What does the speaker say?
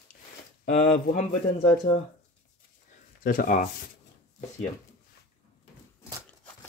Wo haben wir denn Seite A? Ist hier.